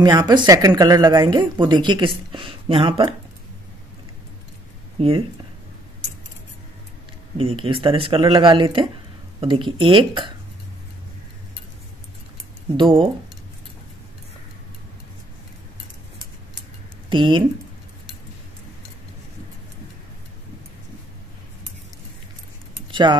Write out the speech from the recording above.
हम यहाँ पर सेकंड कलर लगाएंगे, वो देखिए किस यहाँ पर ये देखिए इस तरह से कलर लगा लेते हैं। और देखिए 1 2 3 4।